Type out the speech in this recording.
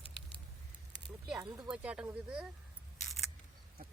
எப்படி அந்து போச்சாட்டங்குது இது.